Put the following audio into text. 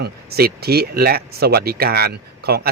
สิทธิและสวัสดิการของ